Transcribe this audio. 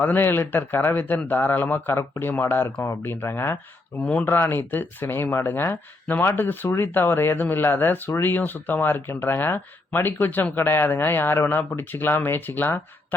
17 litre கறவைத்திறன் தாராளமாக கறக்கூடிய மாடாக இருக்கும் அப்படின்றாங்க. மூன்றாம் நீத்து சினை மாடுங்க. இந்த மாட்டுக்கு சுழி தவறு எதுவும் இல்லாத சுழியும் சுத்தமாக இருக்குன்றாங்க. மடிக்குச்சம் கிடையாதுங்க. யார் வேணால் பிடிச்சிக்கலாம், மேய்ச்சிக்கலாம்.